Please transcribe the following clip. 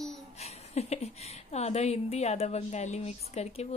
आधा हिंदी आधा बंगाली मिक्स करके।